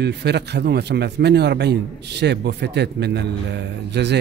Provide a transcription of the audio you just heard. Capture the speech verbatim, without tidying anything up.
الفرق هذوما ثم ثمانية وأربعين شاب وفتاة من الجزائر.